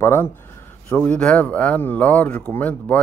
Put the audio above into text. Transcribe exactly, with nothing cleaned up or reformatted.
Parent. So we did have an large comment by.